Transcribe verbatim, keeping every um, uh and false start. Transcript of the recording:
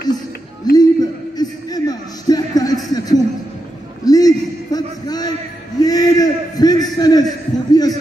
Ist Liebe ist immer stärker als der Tod. Licht vertreibt jede Finsternis. Probier es.